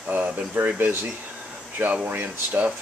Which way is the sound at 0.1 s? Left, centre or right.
Right.